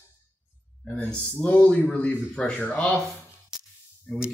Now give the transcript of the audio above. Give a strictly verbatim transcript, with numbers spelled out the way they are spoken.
And then slowly relieve the pressure off, and we